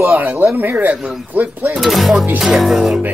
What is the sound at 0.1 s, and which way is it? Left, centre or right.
Speech, right.